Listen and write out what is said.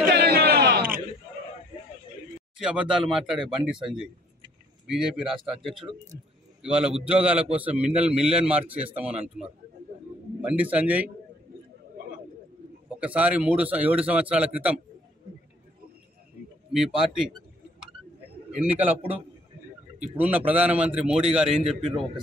అబద్ధాలు మాట్లాడే బండి సంజయ్ బీజేపీ రాష్ట్ర అధ్యక్షుడు ఇవాళ ఉద్యోగాల కోసం మిలియన్ మార్చ్ చేస్తామని అంటున్నారు. బండి సంజయ్ ఒకసారి 7 సంవత్సరాల క్రితం మీ పార్టీ ఎన్నికలప్పుడు ఇప్పుడున్న ప్రధానమంత్రి మోడీ గారు ఏం చెప్పారో.